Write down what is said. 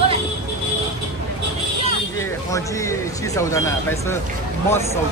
اینجا حاجی چی سودا نه، پیسه ماست سودا.